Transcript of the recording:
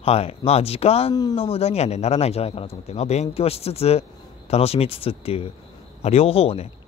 はい。まあ、時間の無駄にはね、ならないんじゃないかなと思って、まあ、勉強しつつ、楽しみつつっていう、まあ、両方をね、